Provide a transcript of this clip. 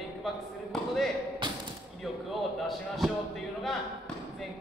テイクバックすることで威力を出しましょうっていうのが前。